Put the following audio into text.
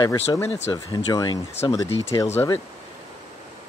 Or so minutes of enjoying some of the details of it.